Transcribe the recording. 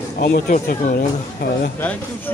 Amatör takım herhalde. Hala. Belki.